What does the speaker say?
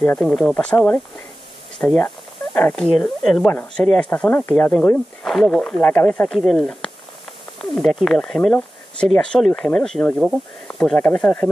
Ya tengo todo pasado, ¿vale? Estaría aquí bueno, sería esta zona, que ya la tengo bien. Luego la cabeza aquí de aquí del gemelo, sería sóleo y gemelo, si no me equivoco. Pues la cabeza del gemelo.